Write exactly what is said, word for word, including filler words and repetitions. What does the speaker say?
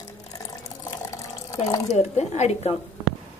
വെള്ളം ചേർത്ത് അടിക്കാം.